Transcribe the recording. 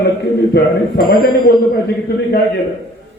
नक्की मिळतं आणि समाजाने बोललं पाहिजे की तुम्ही काय केलं.